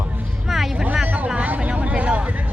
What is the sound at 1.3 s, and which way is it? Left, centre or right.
Speech, right.